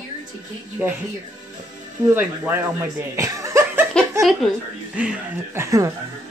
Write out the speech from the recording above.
Yeah, he was like right on my dick.